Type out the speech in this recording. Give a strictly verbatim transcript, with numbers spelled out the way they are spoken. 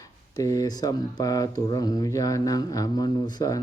เตสัมปาตุระหุยานังอมนุสา